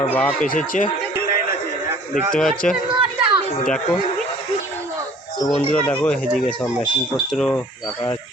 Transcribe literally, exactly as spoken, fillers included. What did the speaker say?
বাপ এসেছে, দেখতে পাচ্ছ, দেখো। তো বন্ধুরা দেখো, এদিকে সব মেশিনপত্র রাখা আছে।